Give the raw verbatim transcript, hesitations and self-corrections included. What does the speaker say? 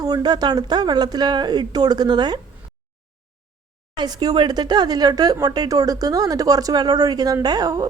കൊണ്ട് തണുത്ത വെള്ളത്തിൽ ഇട്ട് കൊടുക്കുന്നത്. ഐസ് ക്യൂബ് എടുത്തിട്ട് അതിലോട്ട് മുട്ടയിട്ട് കൊടുക്കുന്നു. എന്നിട്ട് കുറച്ച് വെള്ളം ഒഴിക്കുന്നുണ്ട്.